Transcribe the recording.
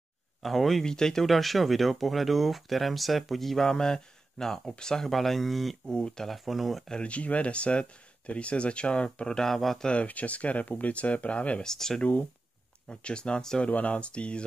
Ahoj, vítejte u dalšího videopohledu, v kterém se podíváme na obsah balení u telefonu LG V10, který se začal prodávat v České republice právě ve středu od 16. 12.